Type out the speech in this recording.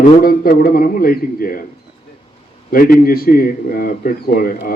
Road అంతా కూడా మనము లైటింగ్ చేయాలి. లైటింగ్ చేసి పెట్టుకోవాలి.